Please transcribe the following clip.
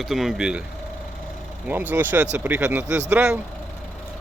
Автомобіль. Вам залишається приїхати на тест-драйв.